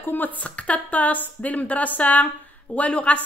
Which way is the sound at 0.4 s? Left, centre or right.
Left.